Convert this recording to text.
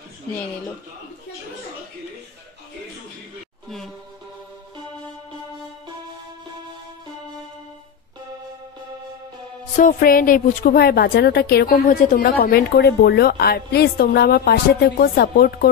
নিয়ে নিল। So friend, এই পুচকু ভাইয়ের বাজানোটা কিরকম হয়েছে তোমরা কমেন্ট করে বলো, আর প্লিজ তোমরা আমার পাশে থেকো, সাপোর্ট করো।